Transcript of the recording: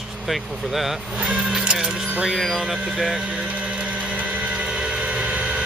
Thankful for that. And I'm just bringing it on up the deck here.